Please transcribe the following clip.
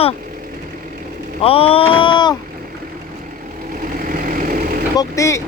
อ๋อ ปกติ